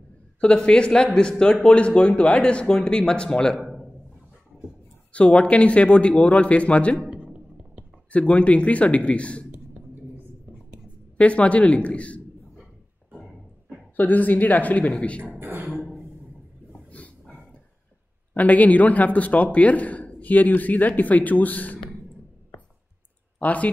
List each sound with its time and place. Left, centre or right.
0.4 s speech: centre
5.1 s a man's voice: centre
7.1 s music: centre
8.1 s a man's voice: left
11.1 s a man's voice: left
13.1 s a sound: centre
13.9 s a man's voice: left
15.3 s beatboxing: right
16.9 s dog: left
18.3 s a man's voice: left
23.4 s a man's voice: left